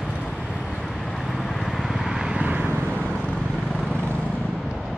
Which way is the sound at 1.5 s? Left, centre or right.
Centre.